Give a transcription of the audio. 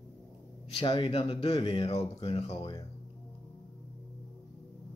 Zou je dan de deur weer open kunnen gooien?